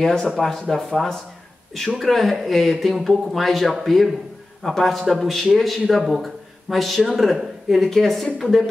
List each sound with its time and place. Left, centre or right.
0.0 s a man's voice: centre